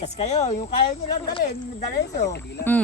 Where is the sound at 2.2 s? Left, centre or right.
Left.